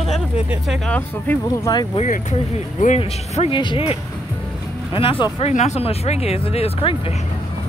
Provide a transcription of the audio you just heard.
That'll be a good takeoff for people who like weird, creepy, weird, freaky shit. And not so freaky, not so much freaky as it is creepy.